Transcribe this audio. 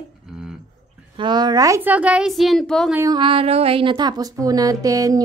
Alright, so guys, yun po. Ngayong araw ay natapos po natin.